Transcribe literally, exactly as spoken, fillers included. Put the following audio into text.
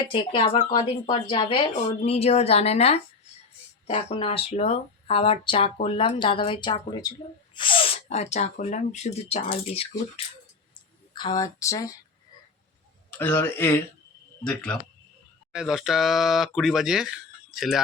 থেকে আবার কদিন পর যাবে, ও নিজেও জানে না। তো এখন আসলো, আবার চা করলাম, দাদাভাই চা করেছিল, আর চা করলাম, শুধু চা আর বিস্কুট খাওয়াচ্ছে। এই ধর এর দেখলাম দশটা কুড়ি বাজে, ছেলে।